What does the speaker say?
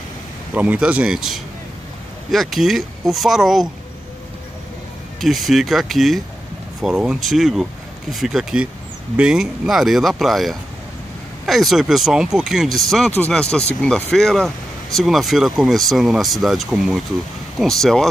Para muita gente. E aqui o farol, que fica aqui, farol antigo, que fica aqui bem na areia da praia. É isso aí, pessoal, um pouquinho de Santos nesta segunda-feira. Segunda-feira começando na cidade com céu